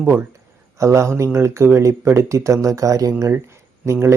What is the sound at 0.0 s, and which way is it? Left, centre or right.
Speech, right.